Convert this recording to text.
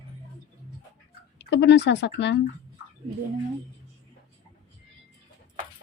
Hindi ka ba nasasaktan? Hindi naman.